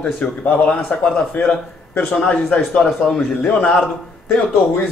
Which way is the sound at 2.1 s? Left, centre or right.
Left.